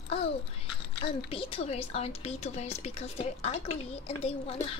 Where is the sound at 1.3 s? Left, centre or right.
Left.